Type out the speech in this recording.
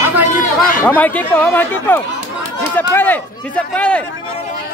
Vamos equipo, vamos equipo. ¡Sí se puede! ¡Sí se puede!